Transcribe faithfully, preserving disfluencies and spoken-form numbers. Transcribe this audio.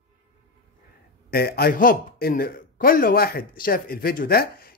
I hope ان كل واحد شاف الفيديو ده.